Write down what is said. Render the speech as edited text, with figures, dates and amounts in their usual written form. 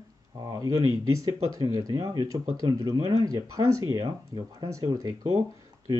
이거는 이 리셋 버튼이거든요. 이쪽 버튼을 누르면은 이제 파란색이에요. 이거 파란색으로 돼 있고, 또.